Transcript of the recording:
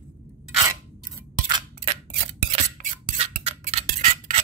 (no speech)